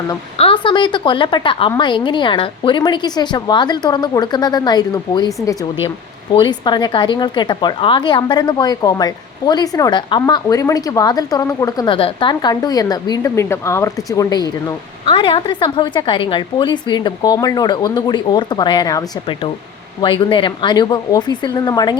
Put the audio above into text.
ആ സമയത്ത് കൊല്ലപ്പെട്ട അമ്മ എങ്ങനെയാണ് 1 മണിക്ക് ശേഷം വാതിൽ തുറന്നു കൊടുക്കുന്നതെന്നായിരുന്നു പോലീസിന്റെ ചോദ്യം. പോലീസ് പറഞ്ഞ കാര്യങ്ങൾ കേട്ടപ്പോൾ ആകെ അമ്പരന്ന് പോയ കോമൾ പോലീസിനോട് അമ്മ 1 മണിക്ക് വാതിൽ തുറന്നു കൊടുക്കുന്നത് താൻ കണ്ടു എന്ന് വീണ്ടും വീണ്ടും ആവർത്തിച്ചുകൊണ്ടേയിരുന്നു. ആ രാത്രി സംഭവിച്ച കാര്യങ്ങൾ പോലീസ് വീണ്ടും കോമളിനോട് ഒന്നുകൂടി ഓർത്തു പറയാൻ ആവശ്യപ്പെട്ടു. വൈകുന്നേരം അനൂപ് ഓഫീസിൽ നിന്ന് മടങ്ങി.